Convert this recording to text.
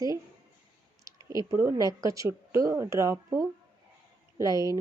ఇప్పుడు నెక్ చుట్టూ drop line.